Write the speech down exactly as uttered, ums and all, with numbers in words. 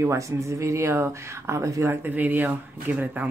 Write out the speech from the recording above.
You're watching this video. Um, if you like the video, give it a thumbs